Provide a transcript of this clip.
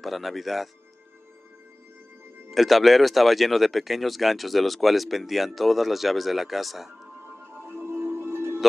Para Navidad. El tablero estaba lleno de pequeños ganchos de los cuales pendían todas las llaves de la casa.